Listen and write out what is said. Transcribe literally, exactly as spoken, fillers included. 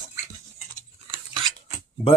But